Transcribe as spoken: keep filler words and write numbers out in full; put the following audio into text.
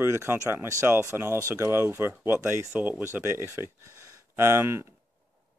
Through the contract myself, and I'll also go over what they thought was a bit iffy. Um,